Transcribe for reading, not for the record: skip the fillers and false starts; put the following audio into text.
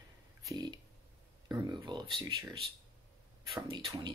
The removal of sutures from the 20